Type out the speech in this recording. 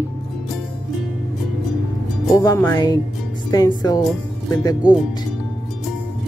Over my stencil with the gold.